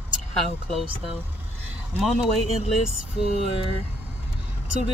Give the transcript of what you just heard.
How close though? I'm on the waiting list for two.